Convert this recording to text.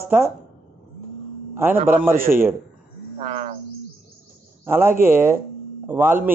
ఆయన బ్రహ్మర్షి అయ్యాడు. అలాగే.